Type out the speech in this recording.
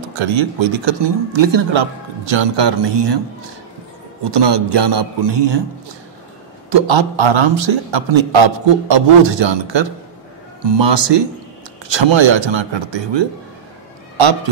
करिए, कोई दिक्कत नहीं है। लेकिन अगर आप जानकार नहीं हैं, उतना ज्ञान आपको नहीं है, तो आप आराम से अपने आप को अबोध जानकर माँ से क्षमा याचना करते हुए आप जो